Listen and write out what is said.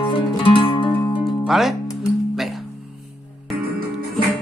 ¿Vale? Venga.